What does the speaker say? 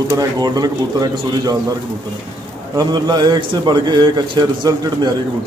कबूतर है, गोल्डन कबूतर है, कसूरी जानदार कबूतर है। अल्हम्दुलिल्लाह एक से बढ़ के एक अच्छे रिजल्टेड मियारी कबूतर।